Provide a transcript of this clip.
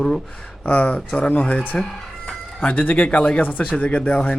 গরু চড়ানো হয়েছে। আর যে জায়গায় কালাই গাছ আছে সে জায়গায় দেওয়া হয়।